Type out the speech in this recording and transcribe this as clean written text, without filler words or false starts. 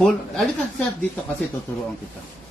Halika sir, dito kasi tuturuan kita.